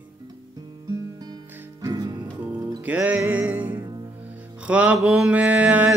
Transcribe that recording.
तुम हो गए ख्वाबों में।